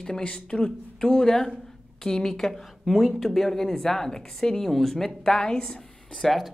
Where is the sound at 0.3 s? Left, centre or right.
Left; by 6.4 s centre.